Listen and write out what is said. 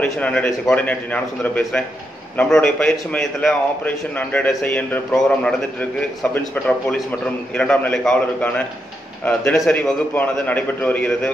Operation 100 SI coordinator Gnanasundaram பேசுகிறேன். நம்மளுடைய பயிற்சி மையத்தில் ஆப்ரேஷன் 100 SI என்ற ப்ரோக்ராம் நடந்துட்டு இருக்கு. Sub inspector of police மற்றும் இரண்டாம் நிலை காவலருக்கான தினசரி வகுப்பானது நடைபெற்று வருகிறது.